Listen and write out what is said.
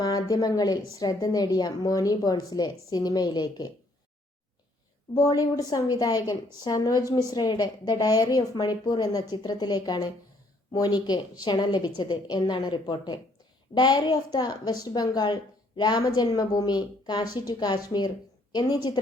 മാധ്യമങ്ങളിൽ ശ്രദ്ധ നേടിയ മോനി ഭോൺസ്ലെ സിനിമയിലേക്ക്. ബോളിവുഡ് സംവിധായകൻ Sanoj മിശ്രയുടെ the diary of Manipur എന്ന ചിത്രത്തിലേക്കാണ് മോനിക്ക് ക്ഷണം ലഭിച്ചത് എന്നാണ് report. Diary of the West Bengal, Ramjanmabhoomi, Kashi to Kashmir എന്നീ.